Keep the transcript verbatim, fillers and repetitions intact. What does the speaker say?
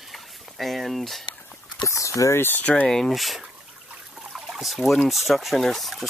And it's very strange. This wooden structure, and there's just